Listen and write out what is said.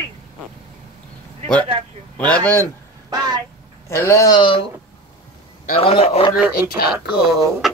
What happened? Bye. Hello. I want to order a taco.